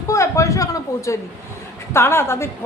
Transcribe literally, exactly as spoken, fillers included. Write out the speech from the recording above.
বয়সে এখনও পৌঁছয়নি, তারা তাদের।